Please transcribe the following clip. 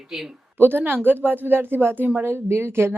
Team. પોતાના અંગત બાતમીદારથી બાતમી મળેલ બિલ.